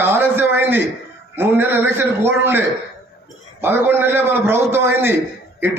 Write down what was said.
ఆలస్యం అయింది. 3 నెలల ఎలక్షన్ కోడ్ ఉండే, 11 నెలలే మన ప్రభుత్వం అయింది. ఈ.